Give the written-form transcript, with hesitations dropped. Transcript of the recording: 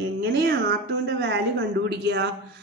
എങ്ങനെയാ R ടുവിന്റെ value കണ്ടുപിടിക്കുക?